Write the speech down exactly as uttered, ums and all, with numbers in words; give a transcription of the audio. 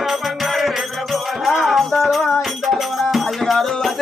అంతలోన ఇంతలోన అయ్యగారు.